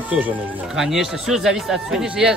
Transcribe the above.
Тоже нужно. Конечно, все зависит от. Конечно, я.